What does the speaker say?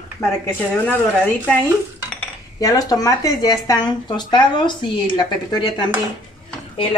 Para que se dé una doradita ahí. Ya los tomates ya están tostados y la pepitoria también. El